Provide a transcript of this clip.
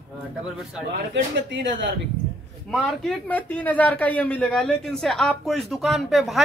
Double bed 3.5। Market में 3000 बिकता है। मार्केट में 3000 का ये मिलेगा, लेकिन से आपको इस दुकान पे भाई।